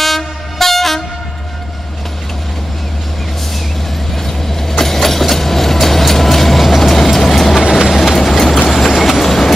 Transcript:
(no speech)